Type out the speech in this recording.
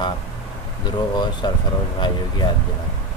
बहादुरों और सरफरोश भाइयों की याद दिलाए।